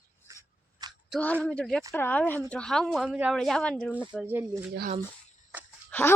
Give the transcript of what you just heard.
તો હાલો મિત્રો, ટ્રેક્ટર આવે છે મિત્રો હામું. મિત્રો, આપણે જવાની જરૂર નથી, જલ્દી મિત્રો હામું. હા.